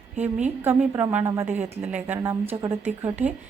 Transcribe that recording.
हे मी कमी प्रमाणामध्ये घेतलेलं आहे, कारण आमच्याकडे तिखट हे.